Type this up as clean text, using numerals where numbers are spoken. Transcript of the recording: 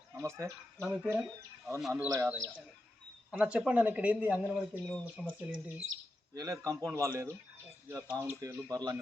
నమస్తే. నా మీ పేరు? అవును, అందుగుల యాదయ్య. అన్న చెప్పండి అన్న, ఇక్కడ ఏంది అంగన్వాడీ కేంద్రంలో సమస్యలు ఏంటి? ఏ లేదు, కాంపౌండ్ వాళ్ళు లేదు, ఇక పాములు తేళ్ళు బర్రెలు అన్నీ.